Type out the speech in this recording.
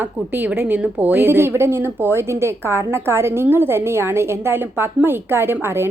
ആ കുട്ടി ഇവിടെ നിന്ന് പോയത്. ഇവിടെ നിന്ന് പോയതിന്റെ കാരണക്കാരൻ നിങ്ങൾ തന്നെയാണ്. എന്തായാലും പത്മ ഇക്കാര്യം അറിയണ്ട.